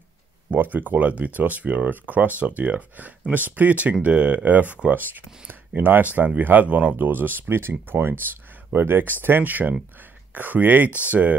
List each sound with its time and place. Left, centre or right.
0.5 s speech: right
7.0 s speech: right